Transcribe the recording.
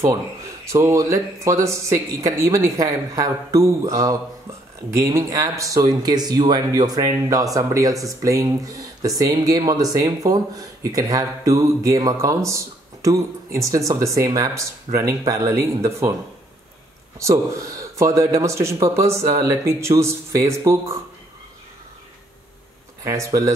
Phone. So let for the sake, you can have two gaming apps. So in case you and your friend or somebody else is playing the same game on the same phone, you can have two game accounts, two instances of the same apps running parallelly in the phone. So for the demonstration purpose, let me choose Facebook as well as